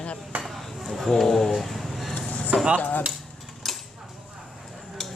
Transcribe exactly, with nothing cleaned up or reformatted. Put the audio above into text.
โอ้โห สองจาน